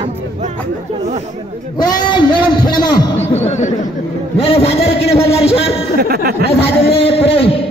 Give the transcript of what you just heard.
ओ madam ठेलामा मेरो साथीहरू किन फेल गरेछ? मेरो साथीहरूले पुरै।